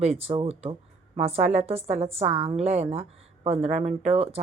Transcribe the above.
बेचव होतो. मसाल्यातच त्याला चांगलं आहे ना 15 मिनटं.